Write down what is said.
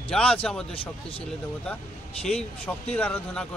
যা আছে আমাদের শক্তিশালী দেবতা, সেই শক্তির আরাধনা।